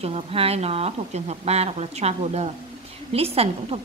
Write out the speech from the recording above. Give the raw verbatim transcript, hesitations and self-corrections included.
Trường hợp hai, nó thuộc trường hợp ba, đọc là traveled. Listen cũng thuộc.